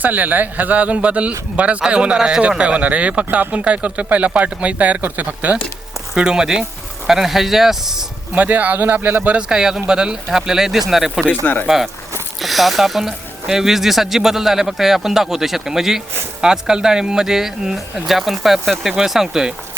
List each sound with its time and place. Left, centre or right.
0.0 s speech: right
6.1 s speech: centre
8.4 s speech: right
9.3 s speech: centre
11.4 s speech: left
12.4 s speech: centre